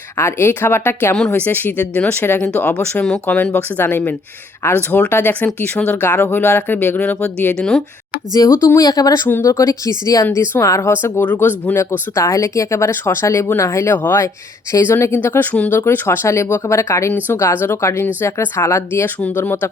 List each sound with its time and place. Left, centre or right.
0.2 s speech: left; by 3.2 s centre
3.5 s speech: left
6.0 s speech: left
7.6 s speech: centre
8.3 s speech: left
9.2 s speech: left
9.5 s speech: left
11.8 s speech: left